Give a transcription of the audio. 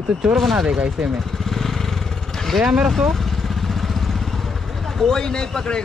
तो चोर बना देगा इसे में। गया मेरा सो। कोई नहीं पकड़ेगा।